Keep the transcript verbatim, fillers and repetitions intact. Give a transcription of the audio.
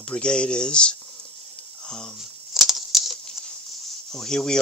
Brigade is. Um, oh, here we